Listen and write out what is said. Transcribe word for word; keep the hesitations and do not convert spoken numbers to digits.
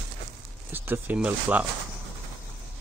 It's the female flower.